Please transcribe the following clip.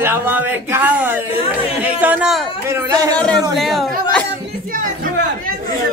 La más becada. Sonó reflejo.